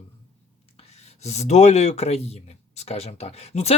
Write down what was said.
з долею країни, скажімо так. Ну, це.